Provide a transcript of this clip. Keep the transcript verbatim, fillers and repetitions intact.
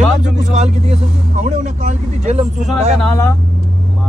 जेलम से कुछ कॉल की थी सर, हमने उन्हें कॉल की थी जेलम से। तुसा क्या नाम ला?